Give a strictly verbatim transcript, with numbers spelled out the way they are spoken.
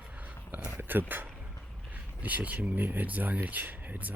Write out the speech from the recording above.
E, tıp, diş hekimliği, eczanelik, eczane.